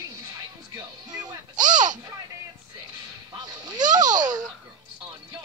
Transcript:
Titans Go. New episode Friday at 6. No!